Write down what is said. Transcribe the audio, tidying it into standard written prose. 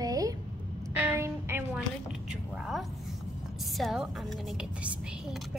I want to draw, so I'm gonna get this paper.